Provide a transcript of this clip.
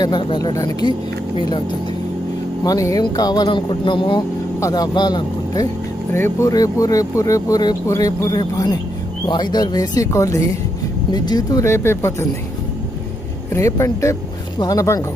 వెళ్ళడానికి వీలవుతుంది. మనం ఏం కావాలనుకుంటున్నామో అది అవ్వాలనుకుంటే రేపు రేపు రేపు రేపు రేపు రేపు రేపు అని వాయిదాలు వేసి కొద్ది నీ జీవితం రేపైపోతుంది. రేపంటే మానభంగం.